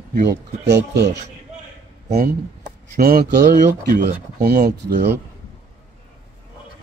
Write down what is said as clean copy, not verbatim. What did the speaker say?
Yok, 46 var. 10 şu ana kadar yok gibi. 16 da yok.